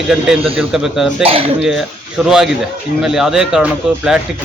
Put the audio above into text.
ಗಂಟೆಯಿಂದ ತಿಳ್ಕೋಬೇಕಾಗತ್ತೆ. ನಿಮಗೆ ಶುರುವಾಗಿದೆ. ಇನ್ಮೇಲೆ ಯಾವುದೇ ಕಾರಣಕ್ಕೂ ಪ್ಲಾಸ್ಟಿಕ್.